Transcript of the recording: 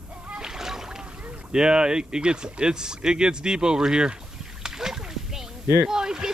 Yeah, it gets deep over here. Here.